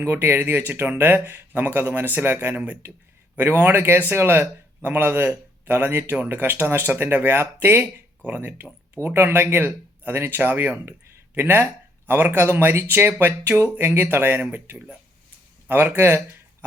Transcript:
മുൻകൂട്ടി എഴുതി വെച്ചിട്ടുണ്ട്. നമുക്കത് മനസ്സിലാക്കാനും പറ്റും. ഒരുപാട് കേസുകൾ നമ്മളത് തടഞ്ഞിട്ടുമുണ്ട്. കഷ്ടനഷ്ടത്തിന്റെ വ്യാപ്തി കുറഞ്ഞിട്ടുണ്ട്. പൂട്ടുണ്ടെങ്കിൽ അതിന് ചാവിയുണ്ട്. പിന്നെ അവർക്കത് മരിച്ചേ പറ്റൂ എങ്കിൽ തടയാനും പറ്റില്ല. അവർക്ക്.